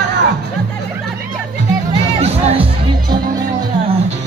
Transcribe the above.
Está escrito no meu olhar.